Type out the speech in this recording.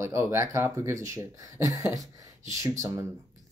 Like, oh, that cop, who gives a shit? Just shoot someone.